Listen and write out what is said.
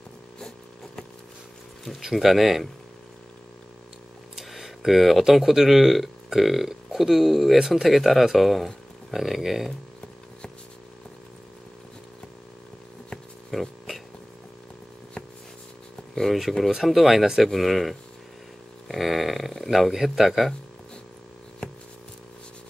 중간에 그 어떤 코드를 그 코드의 선택에 따라서 만약에 이렇게 이런 식으로 3도 마이너 7을 나오게 했다가.